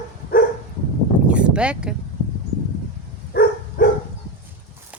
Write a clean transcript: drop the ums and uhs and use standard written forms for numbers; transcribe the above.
Ні спеки.